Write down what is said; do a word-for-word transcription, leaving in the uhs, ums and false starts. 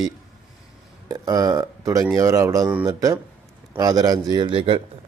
തുടങ്ങിയവർ അവിടെ നിന്നിട്ട് ആദരാഞ്ജലികൾ.